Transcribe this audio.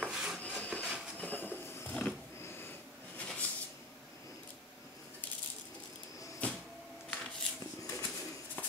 (no speech)